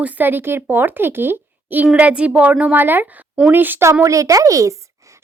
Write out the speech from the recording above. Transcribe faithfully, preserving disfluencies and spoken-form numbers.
তারিখের পর থেকে ইংরাজি বর্ণমালার উনিশতম লেটার এস।